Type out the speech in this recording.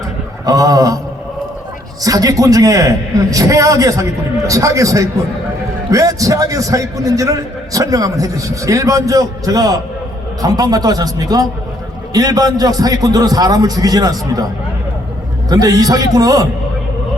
아, 사기꾼 중에 최악의 사기꾼입니다. 최악의 사기꾼. 왜 최악의 사기꾼인지를 설명 한번 해주십시오. 일반적 제가 감방 갔다 왔지 않습니까? 일반적 사기꾼들은 사람을 죽이지는 않습니다. 근데 이 사기꾼은